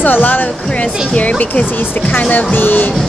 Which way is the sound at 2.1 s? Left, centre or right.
Left.